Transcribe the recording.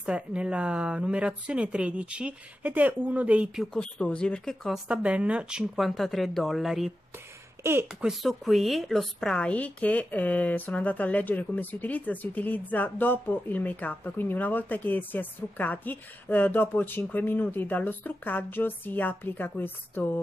È nella numerazione 13 ed è uno dei più costosi perché costa ben 53 dollari. E questo qui, lo spray, che sono andata a leggere come si utilizza, si utilizza dopo il make up, quindi una volta che si è struccati, dopo 5 minuti dallo struccaggio si applica questo.